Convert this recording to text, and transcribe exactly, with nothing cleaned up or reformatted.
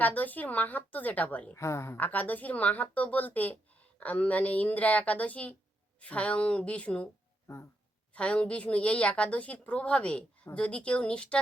একাদশীর মাহাত্ম্য যেটা বলে, হ্যাঁ হ্যাঁ একাদশীর মাহাত্ম্য বলতে আম, মানে ইন্দিরা একাদশী স্বয়ং বিষ্ণু, হ্যাঁ। স্বয়ং বিষ্ণু এই একাদশীর প্রভাবে যদি কেউ নিষ্ঠা।